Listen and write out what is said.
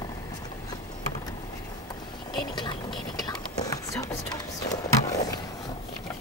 இங்கே நிற்கலாம், இங்கே நிற்கலாம். Stop, stop, stop.